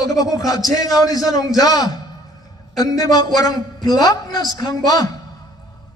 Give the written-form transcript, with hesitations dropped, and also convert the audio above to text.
Dal·gipako ka·chengaonisan ong·ja. Indiba uarang pilakna skangba.